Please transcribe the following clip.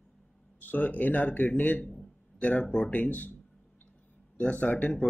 So in our kidney there are proteins. There are certain